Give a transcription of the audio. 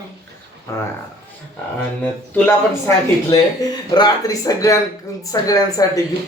हा. आणि तुला पण सांगितलंय, रात्री सगळ्यांसाठी गिफ्ट.